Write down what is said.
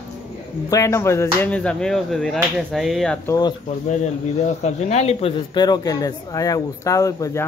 Bueno, pues así es, mis amigos, pues gracias ahí a todos por ver el video hasta el final y pues espero que les haya gustado y pues ya.